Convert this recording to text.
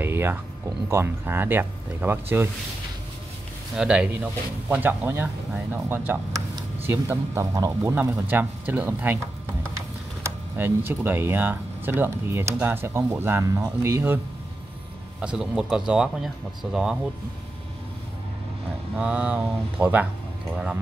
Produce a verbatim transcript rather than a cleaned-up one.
Đẩy cũng còn khá đẹp để các bác chơi. Đẩy thì nó cũng quan trọng các bác nhá. Đấy, nó cũng quan trọng, chiếm tầm tầm khoảng độ bốn năm mươi phần trăm chất lượng âm thanh. Đấy. Đấy, những chiếc cục đẩy chất lượng thì chúng ta sẽ có một bộ dàn nó ưng ý hơn. Và sử dụng một cọt gió các bác nhá, một gió hút. Đấy, nó thổi vào, thổi vào làm.